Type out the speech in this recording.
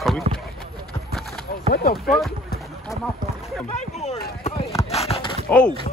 Kobe. What the fuck? That's my fault. Oh.